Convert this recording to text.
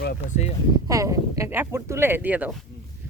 হ্যাঁ, এক মুঠ তুলে দিয়ে দাও।